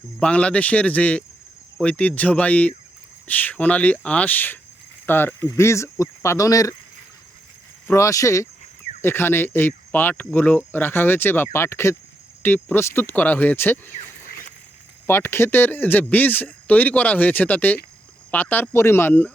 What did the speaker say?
বাংলাদেশের যে ঐতিহ্যবাহী সোনালি আঁশ, তার বীজ উৎপাদনের প্রয়াসে এখানে এই পাটগুলো রাখা হয়েছে বা পাট ক্ষেতটি প্রস্তুত করা হয়েছে। পাট ক্ষেতের যে বীজ তৈরি করা হয়েছে তাতে পাতার পরিমাণ।